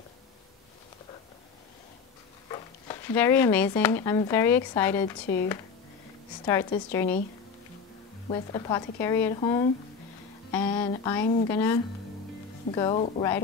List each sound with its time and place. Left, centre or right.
2.5 s speech: centre
5.2 s speech: left
6.4 s a woman's voice: centre
8.3 s a woman's voice: centre